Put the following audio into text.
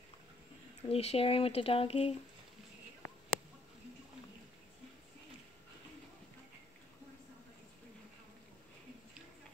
You sharing with the doggy?